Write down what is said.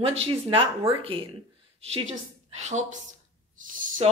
When she's not working, she just helps so